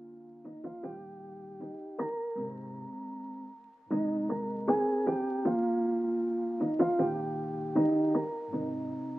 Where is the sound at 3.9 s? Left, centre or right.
Centre.